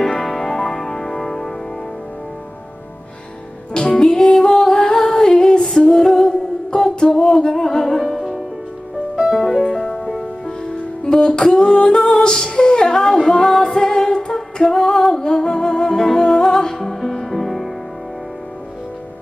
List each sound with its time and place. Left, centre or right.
0.2 s music: centre
3.9 s music: left
6.0 s humming: centre
7.2 s music: left; by 8.4 s centre
9.3 s music: centre
9.7 s music: centre
10.4 s music: left
11.4 s female singing: centre
15.2 s humming: left
16.0 s music: centre